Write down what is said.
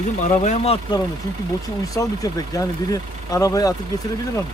Dedim arabaya mı attılar onu? Çünkü Boçi uysal bir köpek. Yani biri arabaya atıp getirebilir onu.